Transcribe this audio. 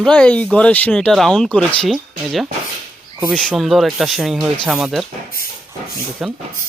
আমরা এই ঘরের সিঁড়িটা রাউন্ড করেছি, এই যে খুবই সুন্দর একটা সিঁড়ি হয়েছে আমাদের, দেখেন।